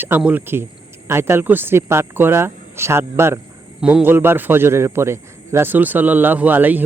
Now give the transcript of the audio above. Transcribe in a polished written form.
আমল কি? আয়াতুল কুরসি পাঠ করা 7 বার মঙ্গলবার ফজরের পরে। রাসূল সাল্লাল্লাহু আলাইহি।